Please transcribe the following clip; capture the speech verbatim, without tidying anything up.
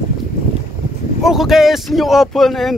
Okay guys, new open and.